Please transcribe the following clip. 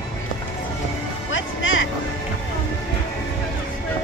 What's next?